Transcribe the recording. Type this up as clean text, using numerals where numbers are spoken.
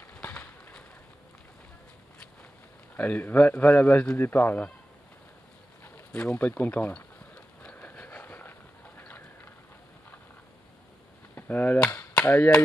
Allez, va à la base de départ là. Ils vont pas être contents là. Voilà. Aïe aïe.